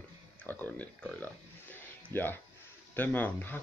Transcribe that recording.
Haku Nikkoila. Ja tämä on.